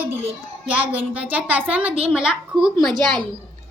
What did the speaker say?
दिले. या गणिताच्या तासामध्ये मला खूप मजा आली.